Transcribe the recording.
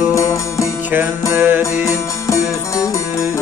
Dikenlerin üstüne.